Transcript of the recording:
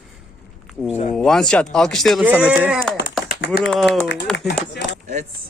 Oo, one shot. Alkışlayalım Samet'i. Bro. Evet.